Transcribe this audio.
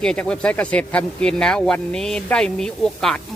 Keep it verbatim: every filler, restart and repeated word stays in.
จากเว็บไซต์เกษตรทำกินนะ วันนี้ได้มีโอกาส